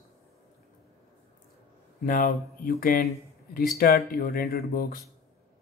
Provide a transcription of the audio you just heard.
Now you can restart your Android box.